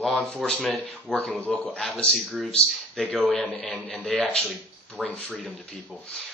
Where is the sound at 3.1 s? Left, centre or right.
Centre.